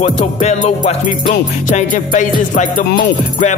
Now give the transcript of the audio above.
Portobello, watch me bloom, changing phases like the moon. Grab